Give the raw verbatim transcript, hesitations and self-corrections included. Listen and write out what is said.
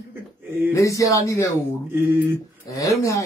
Nĩ iciaranire ũru. Ĩĩ. Eh, rĩu nĩ.